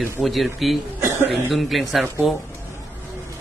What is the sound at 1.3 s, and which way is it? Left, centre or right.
Speech, centre.